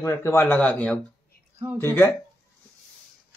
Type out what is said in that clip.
Minute के बाद लगा के आऊँ। हाँ, ठीक है।